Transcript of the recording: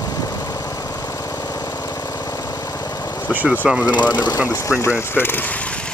So should Osama bin Laden ever come to Spring Branch, Texas?